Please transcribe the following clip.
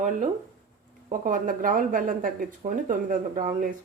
వాళ్ళు ఒక 100 గ్రాముల బెల్లం తగ్గించుకొని 900 గ్రాములు.